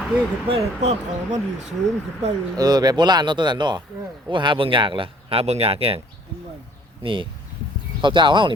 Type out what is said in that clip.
ตีขึ้นไปกองเขามันสิสูงขึ้นไป เออ แบบโบราณเนาะตัวนั้นเนาะ เออ โอ้ หาเบิ่งยากล่ะ หาเบิ่งยากแฮง นี่ ข้าวเจ้าเฮานี่